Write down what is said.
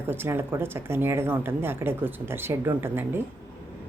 వచ్చిన వాళ్ళకి కూడా చక్కగా నీడగా ఉంటుంది, అక్కడే కూర్చుంటారు. షెడ్ ఉంటుందండి.